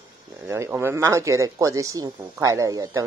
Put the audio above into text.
我们猫觉得过着幸福快乐有动。